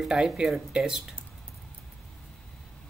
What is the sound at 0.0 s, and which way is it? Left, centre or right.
Speech, centre.